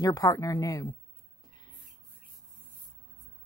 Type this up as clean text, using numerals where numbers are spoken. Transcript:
Your partner knew.